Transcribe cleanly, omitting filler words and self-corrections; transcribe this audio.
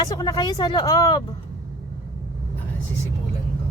Pasok na kayo sa loob. Ah, sisipulan ko.